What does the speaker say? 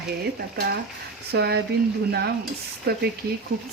आहेत. आता सोयाबीन भुना मस्तपैकी खूप.